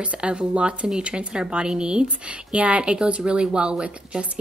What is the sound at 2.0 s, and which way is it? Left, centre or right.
Speech, right.